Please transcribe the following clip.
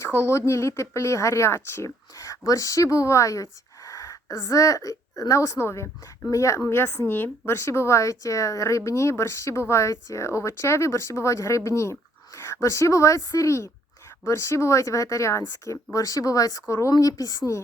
Холодні, літеплі, гарячі. Борщі бувають на основі м'ясні, борщі бувають рибні, борщі бувають овочеві, борщі бувають грибні. Борщі бувають сирі, борщі бувають вегетаріанські, борщі бувають скоромні, пісні.